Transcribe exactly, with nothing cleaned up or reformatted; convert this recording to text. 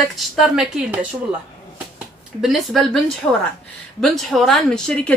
داك الشطر ما كاينلاش والله. بالنسبة لبنت حوران، بنت حوران من شركة.